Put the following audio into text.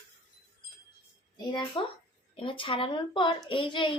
এই দেখো, এবার ছাড়ানোর পর এই যে এই